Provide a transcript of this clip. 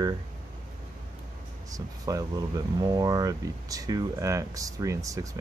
Simplify a little bit more, it'd be 2x, 3 and 6.